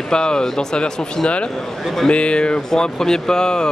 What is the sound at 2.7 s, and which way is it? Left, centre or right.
Speech, centre.